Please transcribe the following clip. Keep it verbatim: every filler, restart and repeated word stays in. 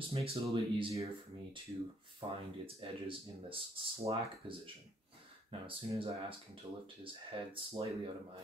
Just makes it a little bit easier for me to find its edges in this slack position. Now, as soon as I ask him to lift his head slightly out of my